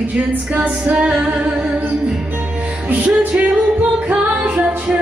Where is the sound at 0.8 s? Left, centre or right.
Right.